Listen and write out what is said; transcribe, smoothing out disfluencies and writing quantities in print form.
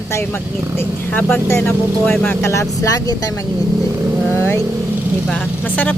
Tayo magngiti. Habang tayo nabubuhay, mga kalabs, lagi tayo magngiti. Uy, diba? Masarap.